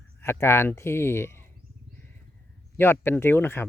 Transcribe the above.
อาการที่ ยอดเป็นริ้วนะครับ